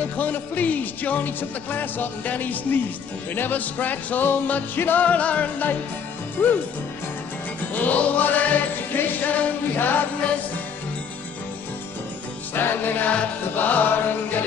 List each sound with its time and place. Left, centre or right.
0.0 s speech: left
7.7 s speech: left
12.5 s music: left